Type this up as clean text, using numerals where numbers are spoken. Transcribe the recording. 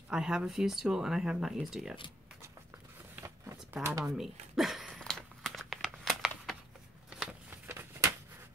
I have a fuse tool and I have not used it yet. That's bad on me.